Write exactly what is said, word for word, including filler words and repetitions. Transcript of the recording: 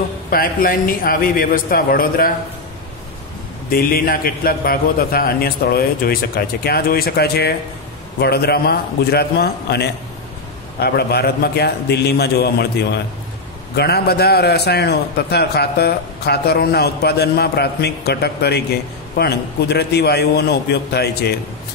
પાઇપલાઇનની આવી વ્યવસ્થા વડોદરા, દિલ્હીના કેટલાક ભાગો તથા અન્ય સ્થળોએ જોઈ શકાય છે. ક્યાં જોઈ શકાય છે? વડોદરામાં, ગુજરાતમાં અને આપણા ભારતમાં ક્યાં? દિલ્હીમાં જોવા મળતી હોય. ઘણા બધા રસાયણો તથા ખાતર ખાતરોના ઉત્પાદનમાં પ્રાથમિક ઘટક તરીકે પણ કુદરતી વાયુઓનો ઉપયોગ થાય છે.